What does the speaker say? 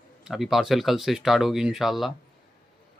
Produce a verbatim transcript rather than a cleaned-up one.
अभी पार्सल कल से स्टार्ट होगी इंशाल्लाह।